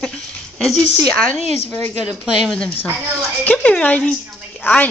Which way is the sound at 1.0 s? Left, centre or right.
Centre.